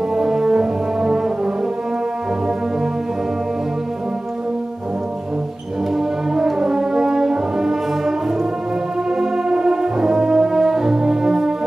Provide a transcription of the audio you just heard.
(no speech)